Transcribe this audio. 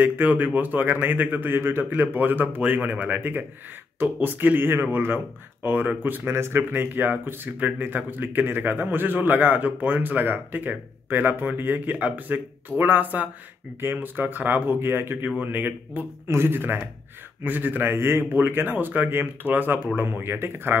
देखते हो big boss तो, अगर नहीं देखते तो ये वीडियो आपके लिए बहुत ज़्यादा बोरिंग होने वाला है, ठीक है। तो उसके लिए ही मैं बोल रहा हूँ। और कुछ मैंने स्क्रिप्ट नहीं किया, कुछ स्क्रिप्टेड नहीं था, कुछ लिख के नहीं रखा था। मुझे जो लगा, जो पॉइंट्स लगा, ठीक है। पहला पॉइंट ये है कि अभिषेक थोड़ा सा गेम उसका ख़राब हो गया है, क्योंकि वो नेगेटिव, मुझे जीतना है, मुझे जीतना है ये बोल के ना उसका गेम थोड़ा सा प्रॉब्लम हो गया, ठीक है, ख़राब।